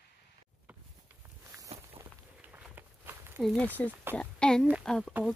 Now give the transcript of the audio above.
And this is the end of Old